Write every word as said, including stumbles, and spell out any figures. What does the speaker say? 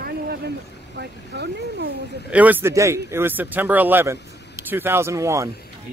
nine eleven like a code name, or was it? It was the date. It was September eleventh, two thousand one.